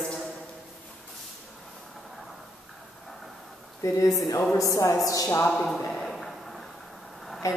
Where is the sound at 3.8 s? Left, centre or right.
Left.